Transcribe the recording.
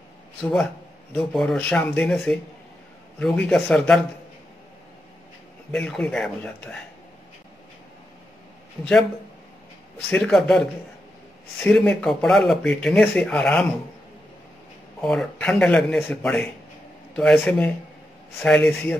सुबह, दोपहर और शाम देने से रोगी का सरदर्द बिल्कुल गायब हो जाता है। जब सिर का दर्द सिर में कपड़ा लपेटने से आराम हो और ठंड लगने से बढ़े तो ऐसे में साइलेसिया।